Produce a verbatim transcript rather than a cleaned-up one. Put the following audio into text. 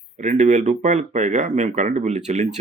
రెండు వేల రూపాయలకు పైగా మేము కరెంటు బిల్లు చెల్లించాం.